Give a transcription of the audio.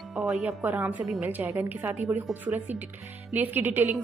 और ये आपको आराम से भी मिल जाएगा। इनके साथ ही बड़ी खूबसूरत सी लेस की डिटेलिंग।